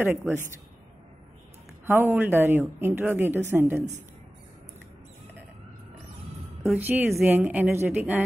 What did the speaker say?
Request. How old are you? Interrogative sentence. Ruchi is young, energetic and